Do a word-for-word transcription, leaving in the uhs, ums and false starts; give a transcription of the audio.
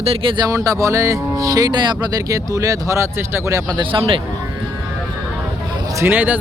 আপনাদেরকে যেমনটা বলে সেইটাই আপনাদেরকে তুলে ধরার চেষ্টা করি আপনাদের সামনে। ঝিনাইদহ।